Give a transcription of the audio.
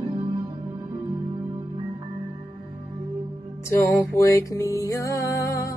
Don't wake me up.